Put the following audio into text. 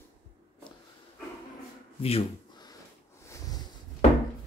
Visual.